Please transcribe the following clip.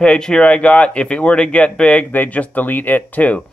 Page here I got, if it were to get big, they'd just delete it too.